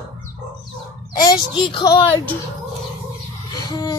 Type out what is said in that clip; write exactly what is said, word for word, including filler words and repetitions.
S D card.